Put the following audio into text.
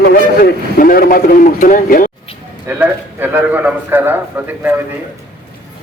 ವಂದಿಸಿ ನನ್ನ ಎರಡು ಮಾತುಗಳನ್ನು ಮುಗಿಸ್ತೇನೆ. ಎಲ್ಲರಿಗೂ ನಮಸ್ಕಾರ. ಪ್ರತಿಜ್ಞಾವಿಧಿ.